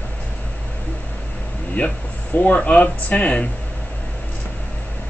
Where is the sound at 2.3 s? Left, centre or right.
Left.